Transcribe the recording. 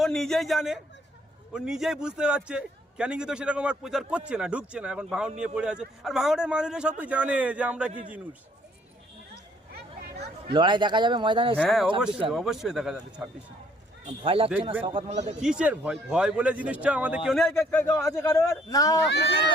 ও নিজেই জানে, ও নিজেই বুঝতে পারছে। কেন কি তো সেরকম আর প্রচার করছে না, ঢুকছে না, এখন ভাঙড় নিয়ে পড়ে আছে। আর ভাঙড়ের মানুষরা সব তো জানে যে আমরা কি জিনিস। লড়াই দেখা যাবে ময়দানে? হ্যাঁ, অবশ্যই অবশ্যই দেখা যাবে 26-এ। ভয় লাগছে না দেখবেন। শওকত মোল্লা দেখে? কিসের ভয়? ভয় বলে জিনিসটা আমাদের কেউ নেই। কেউ আছে কারোর? না।